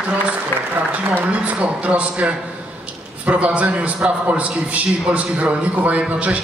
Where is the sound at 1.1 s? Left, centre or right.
Right.